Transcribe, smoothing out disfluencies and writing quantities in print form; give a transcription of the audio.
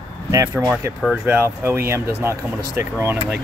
Aftermarket purge valve. OEM does not come with a sticker on it like